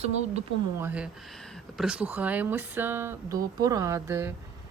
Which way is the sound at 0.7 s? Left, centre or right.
Centre.